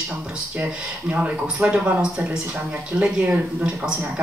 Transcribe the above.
Tam prostě měla velikou sledovanost, sedli si tam nějaký lidi, řekla se nějaká